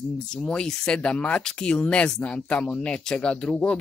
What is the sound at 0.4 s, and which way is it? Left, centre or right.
Speech, centre.